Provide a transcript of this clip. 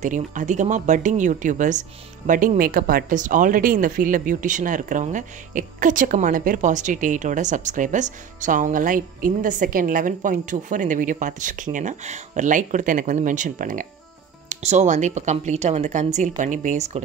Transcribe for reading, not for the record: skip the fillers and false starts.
தெரியும், அதிகமாக budding YouTubers, budding makeup artist, already இந்த ஃபீல்டில் பியூட்டிஷியனாக இருக்கிறவங்க எக்கச்சக்கமான பேர் பாசிட்டிவிட்டி 8ஓட சப்ஸ்கிரைபர்ஸ். ஸோ அவங்கெல்லாம் இந்த செகண்ட் 11.24 இந்த வீடியோ பார்த்துட்ருக்கீங்கன்னா ஒரு லைக் கொடுத்து எனக்கு வந்து மென்ஷன் பண்ணுங்கள். ஸோ வந்து இப்போ கம்ப்ளீட்டாக வந்து கன்சீல் பண்ணி பேஸ் கொடுத்து.